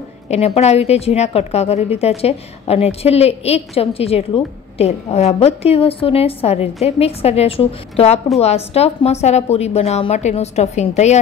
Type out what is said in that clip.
એને પણ આવી રીતે ઝીણા કટકા કરી લીધા છે અને છેલ્લે 1 ચમચી જેટલું તેલ. હવે આ બધી વસ્તુને સારી રીતે મિક્સ કરી લઈશું. તો આપણું આ સ્ટફ મસાલા પૂરી બનાવવા માટેનું સ્ટફિંગ તૈયાર.